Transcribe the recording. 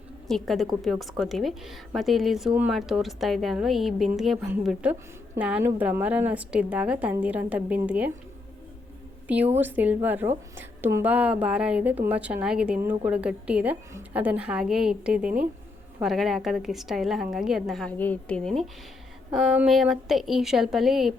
ಇಕ್ಕೋದಕ್ಕೆ ಉಪಯೋಗಿಸ್ಕೋತೀವಿ. ಮತ್ತು ಇಲ್ಲಿ ಝೂಮ್ ಮಾಡಿ ತೋರಿಸ್ತಾ ಇದೆ ಅಲ್ವ, ಈ ಬಿಂದಿಗೆ ಬಂದುಬಿಟ್ಟು ನಾನು ಭ್ರಮರನಷ್ಟಿದ್ದಾಗ ತಂದಿರೋಂಥ ಬಿಂದಿಗೆ. ಪ್ಯೂರ್ ಸಿಲ್ವರು, ತುಂಬ ಭಾರ ಇದೆ, ತುಂಬ ಚೆನ್ನಾಗಿದೆ, ಇನ್ನೂ ಕೂಡ ಗಟ್ಟಿ ಇದೆ. ಅದನ್ನು ಹಾಗೇ ಇಟ್ಟಿದ್ದೀನಿ, ಹೊರಗಡೆ ಹಾಕೋದಕ್ಕೆ ಇಷ್ಟ ಇಲ್ಲ, ಹಾಗಾಗಿ ಅದನ್ನ ಹಾಗೇ ಇಟ್ಟಿದ್ದೀನಿ. ಮತ್ತು ಈ ಶೆಲ್ಫಲ್ಲಿ.